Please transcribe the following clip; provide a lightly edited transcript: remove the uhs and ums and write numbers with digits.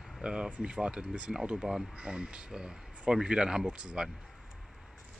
Auf mich wartet ein bisschen Autobahn und freue mich wieder in Hamburg zu sein.